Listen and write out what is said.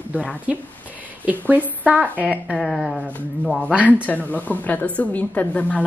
dorati. E questa è nuova, cioè non l'ho comprata su Vinted, ma